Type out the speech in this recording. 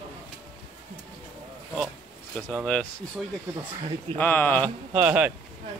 お、お疲れ様です。急いでくださいって。ああ、はいはい。